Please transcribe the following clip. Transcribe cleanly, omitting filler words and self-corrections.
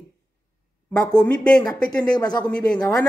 Bakomibenga pe te ndenge baza komibenga wana.